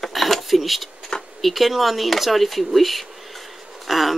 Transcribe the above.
Finished. You can line the inside if you wish.